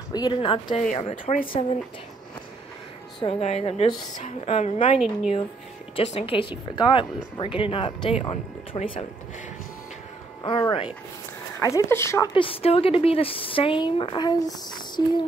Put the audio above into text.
We get an update on the 27th. So guys, I'm just reminding you, just in case you forgot, we're getting an update on the 27th. Alright. I think the shop is still going to be the same as season